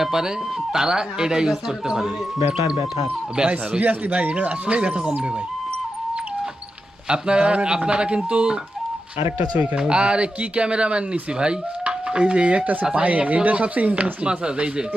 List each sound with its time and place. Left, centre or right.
0.0 s speech: centre
3.4 s speech: right
3.8 s speech: right
7.1 s speech: right
9.7 s speech: right
12.9 s speech: right
14.3 s speech: right